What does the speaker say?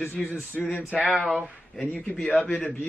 Just using Soodam Towel, and you could be up in a